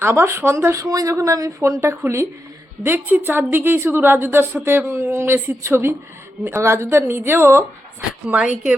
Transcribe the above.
আবার সন্ধ্যার সময় যখন আমি ফোনটা খুলি, দেখছি চারদিকেই শুধু রাজুদার সাথে মেসির ছবি। রাজুদা নিজেও মাইকে।